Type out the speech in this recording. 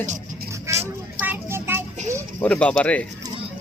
ওরে বাবা রে।